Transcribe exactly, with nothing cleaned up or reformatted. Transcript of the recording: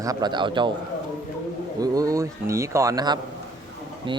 ครับ เราจะเอาเจ้า อุ้ยอุ้ยอุ้ยหนีก่อนนะครับ นี่